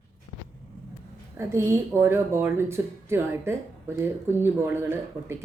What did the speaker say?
അത് ഈ ഓരോ ബോളിനും ചുറ്റുമായിട്ട് ഒരു കുഞ്ഞു ബോളുകൾ ഒട്ടിക്കുക.